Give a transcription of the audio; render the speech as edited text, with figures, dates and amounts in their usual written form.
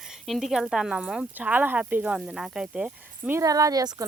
ఇంటికి వెళ్తున్నాము. చాలా హ్యాపీగా ఉంది నాకైతే. మీరు ఎలా చేసుకున్నారు?